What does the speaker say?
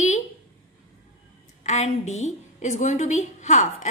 and D is going to be half.